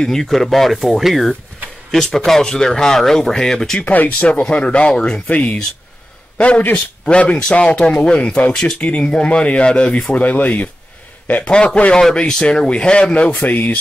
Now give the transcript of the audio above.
Than you could have bought it for here, just because of their higher overhead, but you paid several hundred dollars in fees. That were just rubbing salt on the wound, folks, just getting more money out of you before they leave. At Parkway RV Center, we have no fees.